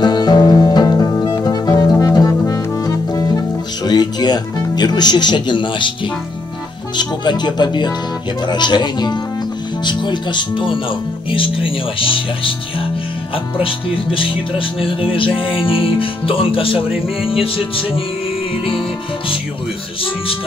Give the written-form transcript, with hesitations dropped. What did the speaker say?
В суете дерущихся династий, в скукоте побед и поражений, сколько стонов искреннего счастья от простых бесхитростных движений тонко современницы ценили силу их изысканных.